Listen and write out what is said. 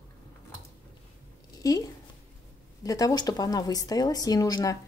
И для того, чтобы она выстоялась, ей нужно